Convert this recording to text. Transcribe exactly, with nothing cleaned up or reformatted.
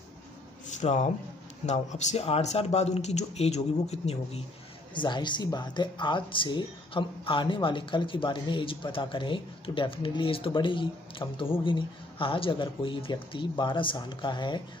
from now. अब से आठ साल बाद उनकी जो एज होगी वो कितनी होगी? जाहिर सी बात है आज से हम आने वाले कल के बारे में एज पता करें तो डेफिनेटली एज तो बढ़ेगी, कम तो होगी नहीं। आज अगर कोई व्यक्ति बारह साल का है।